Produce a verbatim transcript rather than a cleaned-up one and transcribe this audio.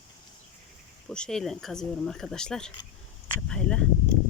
Bu şeyle kazıyorum arkadaşlar. Çapayla.